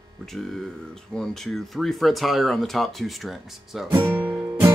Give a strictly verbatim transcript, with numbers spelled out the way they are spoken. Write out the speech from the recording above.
Which is one, two, three frets higher on the top two strings. So.